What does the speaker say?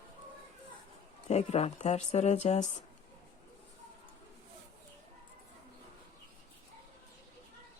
Tekrar ters öreceğiz.